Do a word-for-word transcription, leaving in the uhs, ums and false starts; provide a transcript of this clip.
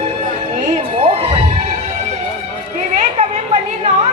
ಈ ಮೋಹವನ್ನು ವಿವೇಕವೆಂಬ ನಿನ್ನ.